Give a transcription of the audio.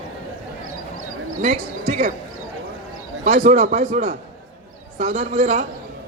Next. ठीक आहे, पाय सोडा, पाय सोडा, सावधान मध्ये राहा.